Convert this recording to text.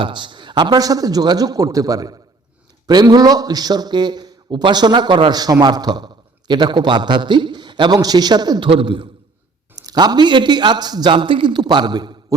আজ আপনার সাথে যোগাযোগ করতে পারে। প্রেম হলো ঈশ্বরকে উপাসনা করার সমার্থক। এটা খুব আধ্যাত্মিক এবং সেই সাথে ধর্মীয়। আপনি এটি আজ জানতে কিন্তু পারবেন।